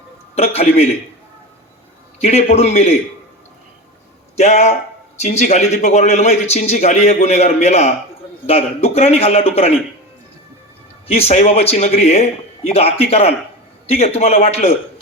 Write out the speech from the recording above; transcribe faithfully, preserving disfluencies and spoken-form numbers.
Truck खाली मेले, किडे पडून मेले. त्या चिंची खाली, दीपक वरळेला माहिती, चिंची खाली एक गुन्हेगार मेला दादा, डुकरानी खाल्ला, डुकरानी. ही साईबाबाची नगरी आहे, इथं अति कराल, ठीक आहे, तुम्हाला वाटलं.